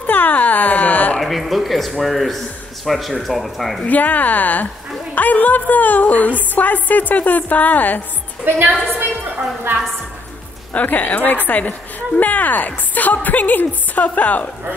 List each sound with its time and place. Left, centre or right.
0.0 s a sound: left
1.2 s a man's voice: centre
3.8 s speech: left
8.5 s a woman's voice: right
10.7 s speech: left